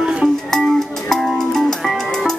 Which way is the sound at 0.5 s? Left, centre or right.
Centre.